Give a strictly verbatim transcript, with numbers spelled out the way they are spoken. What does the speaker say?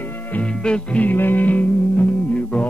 This feeling you brought.